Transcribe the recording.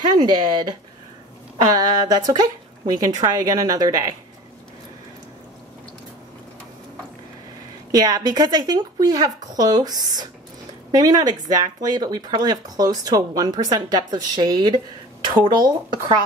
Intended. That's okay. We can try again another day. Yeah, because I think we have close, maybe not exactly, but we probably have close to a 1% depth of shade total across.